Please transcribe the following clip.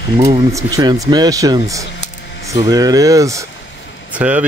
We're moving some transmissions. So there it is. It's heavy.